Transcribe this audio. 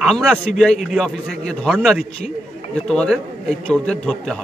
আমরা CBI ED অফিসে গিয়ে ধর্ণা দিচ্ছি যে তোমাদের এই চোরদের ধরতে হবে।